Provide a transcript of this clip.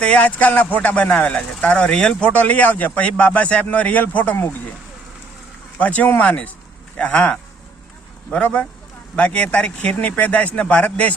તો એ આજકાલના ફોટા બનાવેલા છે. તારો રિયલ ફોટો લઈ આવજે, પછી બાબા સાહેબનો રિયલ ફોટો મૂકજે, પછી હું માનીશ કે હા બરોબર. બાકી એ તારી ખીરની પેદાશને ભારત દેશ.